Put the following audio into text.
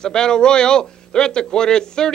The Battle Royal, they're at the quarter, 30.